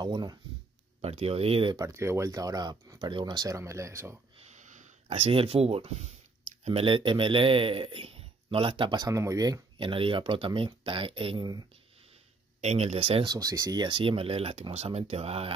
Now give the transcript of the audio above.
1. Partido de ida, partido de vuelta, ahora perdió 1-0 Emelec. Eso. Así es el fútbol. Emelec no la está pasando muy bien. En la Liga Pro también está en el descenso. Si sigue así, Emelec lastimosamente va